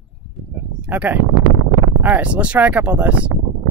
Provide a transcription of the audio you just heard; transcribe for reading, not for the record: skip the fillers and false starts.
Yes. Okay. All right, so let's try a couple of those.